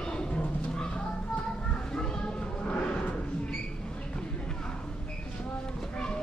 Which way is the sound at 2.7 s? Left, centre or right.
Left.